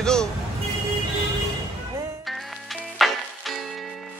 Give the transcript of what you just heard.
Idu.